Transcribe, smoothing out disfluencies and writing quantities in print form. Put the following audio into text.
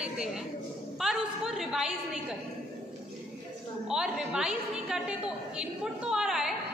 लेते हैं पर उसको रिवाइज नहीं करते, और रिवाइज नहीं करते तो इनपुट तो आ रहा है।